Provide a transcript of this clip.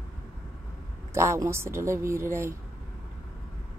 God wants to deliver you today.